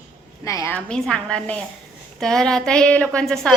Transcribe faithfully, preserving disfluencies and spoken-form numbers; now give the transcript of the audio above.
नाही, आम्ही सांगणार नाही. तर आता हे लोकांचं.